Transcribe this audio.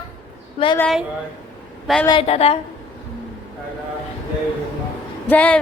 Bye bye bye bye, tata, Jay.